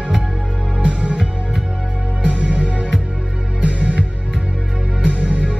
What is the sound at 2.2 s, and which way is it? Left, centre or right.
Music, right.